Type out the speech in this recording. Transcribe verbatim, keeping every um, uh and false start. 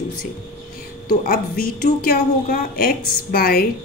से। तो अब we to क्या होगा, x by.